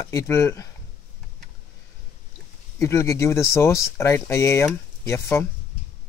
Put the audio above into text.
It will give the source, right? AM, FM.